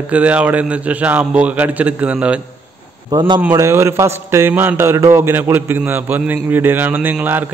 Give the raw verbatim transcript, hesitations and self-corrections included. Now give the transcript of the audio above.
അവിടെ എന്ന് വെച്ചാൽ ഷാമ്പു ഒക്കെ കടിച്ചെടുക്കുന്നുണ്ട് അവൻ. അപ്പോൾ നമ്മുടെ ഒരു ഫസ്റ്റ് ടൈമാണ് കേട്ടോ ഒരു ഡോഗിനെ കുളിപ്പിക്കുന്നത്. അപ്പോൾ വീഡിയോ കാണുന്ന നിങ്ങൾ ആർക്കെങ്കിലും.